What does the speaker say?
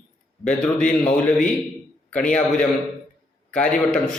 Badruddin Maulavi, Kaniyapuram Karyavattom.